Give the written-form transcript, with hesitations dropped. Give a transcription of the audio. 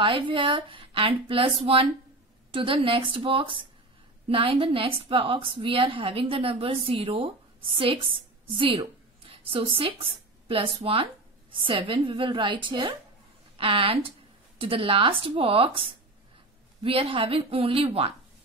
5 here and plus 1 to the next box. Now in the next box we are having the number 0, 6, 0. So 6 plus 1, 7 we will write here, and to the last box we are having only 1.